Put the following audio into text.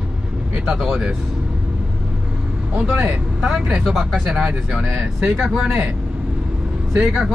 いったところです。ほんとね、短気な人ばっかしじゃないですよね。性格はね、